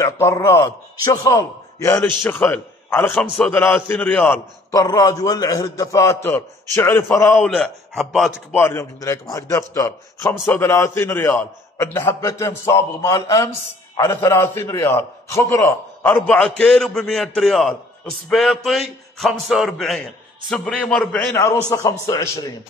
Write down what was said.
طراد شخل يا أهل الشخل على 35 ريال. طراد يولع أهل الدفاتر. شعري فراوله حبات كبار اليوم جبنا لكم حق دفتر 35 ريال. عندنا حبتين صابغ مال أمس على 30 ريال. خضرة 4 كيلو ب 100 ريال. سبيطي 45، سبريم 40، عروسه 25.